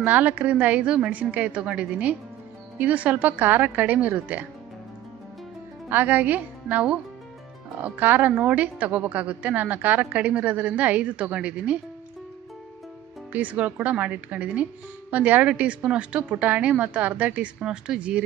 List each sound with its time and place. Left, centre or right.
0.0 s a woman's voice: right
5.9 s a woman's voice: right
13.3 s speech: centre